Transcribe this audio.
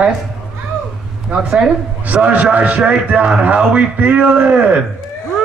Guys, y'all excited? Sunshine Shakedown, how we feeling?